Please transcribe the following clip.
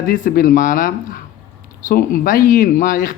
হাদিস বিল মানা। সো বাইয়িন মা।